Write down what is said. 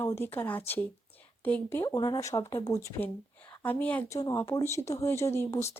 অধিকার আছে। দেখবে ওনারা সবটা বুঝবেন। আমি একজন অপরিচিত হয়ে যদি বুঝতে।